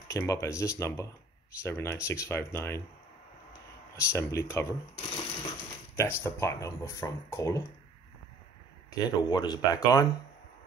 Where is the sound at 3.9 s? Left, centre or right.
Centre.